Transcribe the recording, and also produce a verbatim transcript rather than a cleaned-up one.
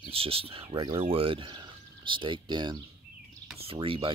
It's just regular wood, staked in, three by